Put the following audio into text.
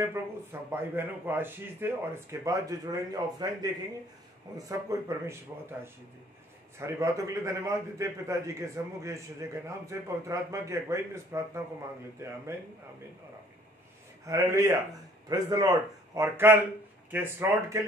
प्रभु सब भाई बहनों को आशीष दे और इसके बाद जो जुड़ेंगे ऑफलाइन देखेंगे उन सबको भी परमेश्वर बहुत आशीष दे। सारी बातों के लिए धन्यवाद देते हैं पिताजी के सम्मुख यीशु जी के नाम से पवित्र आत्मा की अगुवाई में इस प्रार्थना को मांग लेते हैं। आमीन, आमीन और आमीन। Hallelujah, praise the Lord. और कल के स्लॉट के